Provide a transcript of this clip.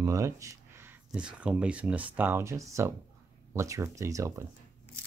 Much. This is going to be some nostalgia, so let's rip these open.